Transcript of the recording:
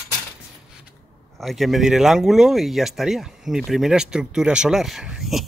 Hay que medir el ángulo y ya estaría. Mi primera estructura solar.